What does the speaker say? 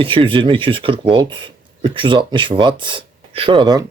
220-240 volt, 360 watt. Şuradan.